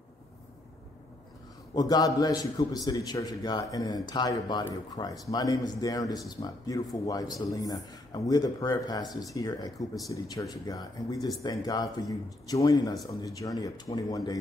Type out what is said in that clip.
Well, God bless you, Cooper City Church of God, and the entire body of Christ. My name is Darren. This is my beautiful wife, Selena, and we're the prayer pastors here at Cooper City Church of God. And we just thank God for you joining us on this journey of 21 days.